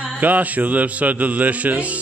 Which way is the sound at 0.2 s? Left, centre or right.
Right.